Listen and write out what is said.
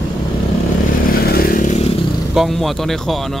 ກ້ອງມົວຕ້ອງໄດ້ເຄາະເນາ